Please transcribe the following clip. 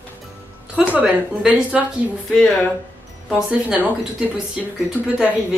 Trop trop belle, une belle histoire qui vous fait penser finalement que tout est possible, que tout peut arriver.